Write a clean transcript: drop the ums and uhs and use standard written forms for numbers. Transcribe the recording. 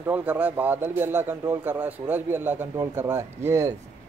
Control कर रहा है, बादल भी अल्लाह कंट्रोल कर रहा है, सूरज भी अल्लाह कंट्रोल कर रहा है। ये।